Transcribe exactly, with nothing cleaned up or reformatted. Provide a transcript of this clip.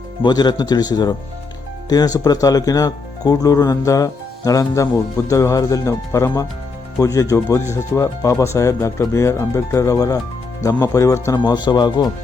ಬೋಧಿರತ್ನ ತಿಳಿಸಿದರು. ಟಿ ನರಸೀಪುರ ತಾಲೂಕಿನ ಕೂಡ್ಲೂರು ನಂದ ನಳಂದ ಬುದ್ಧ ವಿಹಾರದಲ್ಲಿ ಪರಮ ಪೂಜ್ಯ bodhisattva Baba Saheb doctor B R Ambedkar ಅವರ ಧಮ್ಮ ಪರಿವರ್ತನಾ ಮಹೋತ್ಸವ ಹಾಗೂ.